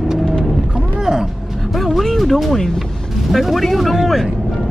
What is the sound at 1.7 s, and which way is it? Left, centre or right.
Speech, centre.